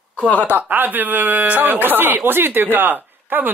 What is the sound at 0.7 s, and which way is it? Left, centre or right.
Speech, right.